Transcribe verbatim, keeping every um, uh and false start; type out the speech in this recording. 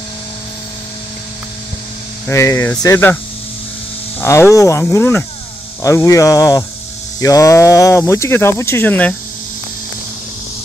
에이, 세다. 아우, 안 그러네. 아이고야. 야, 멋지게 다 붙이셨네.